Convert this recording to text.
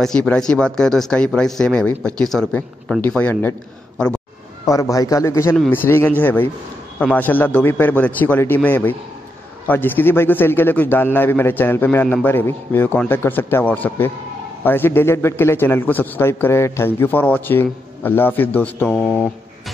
इसकी प्राइस की बात करें तो इसका ही प्राइस सेम है भाई, 2500 रुपये, 2500। और भाई का लोकेशन मिश्रीगंज है भाई। और माशाल्लाह दो भी पेड़ बहुत अच्छी क्वालिटी में है भाई। और जिस किसी भाई को सेल के लिए कुछ डालना है भी मेरे चैनल पे मेरा नंबर है भाई, मेरे को कांटेक्ट कर सकते हैं व्हाट्सएप पे। और ऐसी डेली अपडेट के लिए चैनल को सब्सक्राइब करें। Thank you for watching. अल्लाह हाफिज़ दोस्तों।